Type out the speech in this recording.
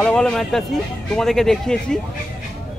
ভালো ভালো ম্যাদ্রাসি তোমাদেরকে দেখিয়েছি।